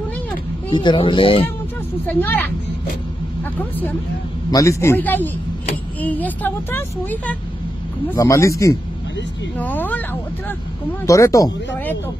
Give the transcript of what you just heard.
Niño. Peter, háblele. Mucho a su señora. ¿A cómo se llama? Maliski. Oiga, y esta otra, su hija. ¿Cómo La Maliski. No, la otra. ¿Cómo? Toretto. Toretto.